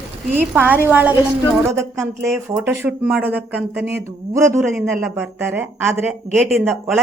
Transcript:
ಈ ಪಾರಿವಾಳಗಳನ್ನು ನೋಡೋದಕ್ಕಂತಲೇ, ಫೋಟೋಶೂಟ್ ಮಾಡೋದಕ್ಕಂತಲೇ ದೂರ ದೂರದಿಂದೆಲ್ಲ ಬರ್ತಾರೆ. ಆದರೆ ಗೇಟಿಂದ ಒಳ.